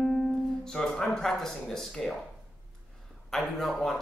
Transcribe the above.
So if I'm practicing this scale, I do not want